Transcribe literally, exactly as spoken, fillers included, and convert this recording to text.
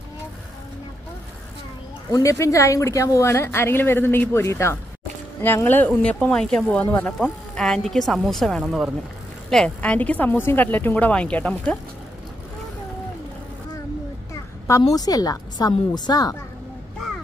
ഉണ്ണിയപ്പം ചായയും കുടിക്കാൻ പോവാണ്. ആരെങ്കിലും വരുന്നുണ്ടെങ്കിൽ പോരീട്ടാ. ഞങ്ങള് ഉണ്ണിയപ്പം വാങ്ങിക്കാൻ പോവാന്ന് പറഞ്ഞപ്പം ആന്റിക്ക് സമൂസ വേണമെന്ന് പറഞ്ഞു അല്ലേ? ആന്റിക്ക് സമൂസയും കട്ട്ലറ്റും കൂടെ വാങ്ങിക്കാട്ടോ നമുക്ക്. പമൂസയല്ല, സമൂസ.